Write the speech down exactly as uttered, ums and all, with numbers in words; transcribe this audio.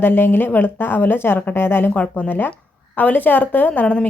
അതല്ലെങ്കിൽ വെളുത്ത അവലോ ചേർക്കട്ടെ, ഏതായാലും കുഴപ്പമൊന്നുമില്ല. അവൽ ചേർത്ത് നല്ലോണം.